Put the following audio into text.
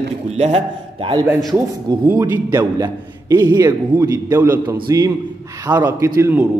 دي كلها. تعالي بقى نشوف جهود الدولة. إيه هي جهود الدولة لتنظيم حركة المرور؟